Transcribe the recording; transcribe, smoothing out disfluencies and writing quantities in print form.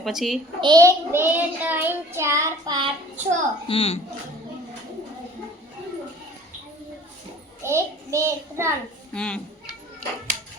પછી? 1, 2, 3, 4, 5, 6. 1, 2, 3.